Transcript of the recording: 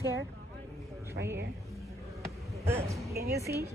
Here, right here. Can you see?